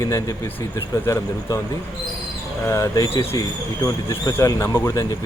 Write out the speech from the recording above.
అని చెప్పేసి దుష్ప్రచారం జరుగుతూ ఉంది. దయచేసి ఇటువంటి దుష్ప్రచారాలు నమ్మకూడదని చెప్పి.